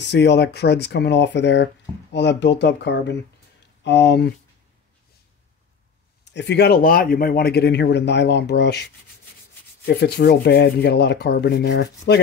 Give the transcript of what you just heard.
See all that crud's coming off of there, all that built up carbon. If you got a lot, you might want to get in here with a nylon brush. If it's real bad and you got a lot of carbon in there. Like